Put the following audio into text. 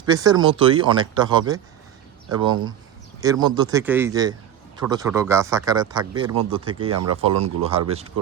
স্পেসের মতোই অনেকটা হবে এবং এর মধ্য থেকেই যে ছোট ছোট গাছ আকারে থাকবে, এর মধ্য থেকেই আমরা ফলনগুলো হারভেস্ট করব।